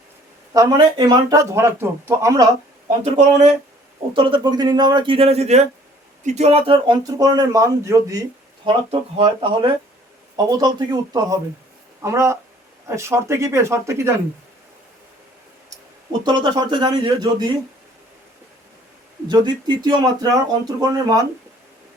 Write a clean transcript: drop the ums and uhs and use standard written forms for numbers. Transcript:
তার মানে এই মানটা ধনাত্মক। তো আমরা অন্তর্কলনে উত্তলতার প্রকৃতি নির্ণয় আমরা কি জেনেছি যে তৃতীয় মাত্রার অন্তর্কলনের মান যদি ধনাত্মক হয় তাহলে অবতল থেকে উত্তল হবে। আমরা শর্তে কি জানি? উত্তলতা শর্তে জানি যে যদি তৃতীয় মাত্রার অন্তর্করণের মান